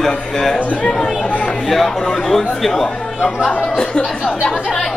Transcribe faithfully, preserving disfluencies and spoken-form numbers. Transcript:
だって。いや、これ俺どうにつけるわ。邪魔じゃない。